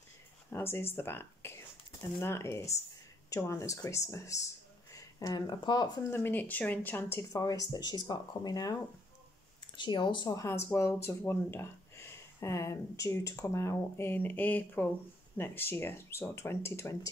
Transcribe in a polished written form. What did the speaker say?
As is the back. And that is Joanna's Christmas. Apart from the miniature Enchanted Forest that she's got coming out, she also has Worlds of Wonder due to come out in April next year, so 2020.